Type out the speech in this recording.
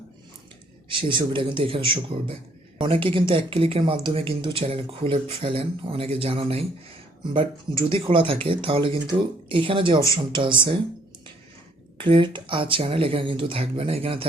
সেই ছবিটা কিন্তু এখানে শো করবে। অনেকে কিন্তু এক ক্লিকের মাধ্যমে কিন্তু চ্যানেল খুলে ফেলেন, অনেকে জানা নাই। বাট যদি খোলা থাকে তাহলে কিন্তু এখানে যে অপশনটা আছে create a channel, এখানে কিন্তু থাকবে না, এখানে।